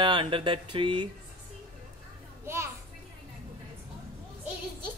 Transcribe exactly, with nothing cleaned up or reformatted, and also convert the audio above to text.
Under that tree? Yeah. It is just.